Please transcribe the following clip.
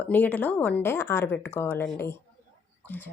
నీడలో one day ఆరబెట్టుకోవాలండి.